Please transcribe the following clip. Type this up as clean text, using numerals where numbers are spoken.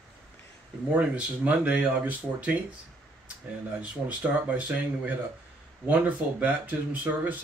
Good morning. This is Monday, August 14th, and I just want to start by saying that we had a wonderful baptism service.